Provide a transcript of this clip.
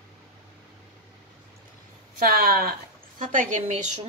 Θα τα γεμίσουμε.